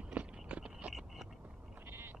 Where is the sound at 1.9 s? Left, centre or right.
Right.